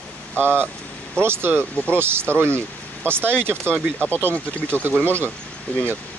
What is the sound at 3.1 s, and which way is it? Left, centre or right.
Speech, left.